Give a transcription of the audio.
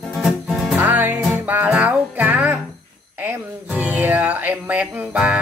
Ai mà lão cả em về em mét ba.